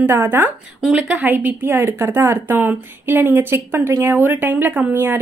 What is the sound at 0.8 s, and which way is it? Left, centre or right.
A woman's voice, centre.